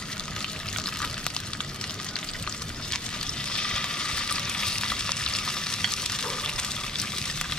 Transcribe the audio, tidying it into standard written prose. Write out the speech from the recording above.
(no speech)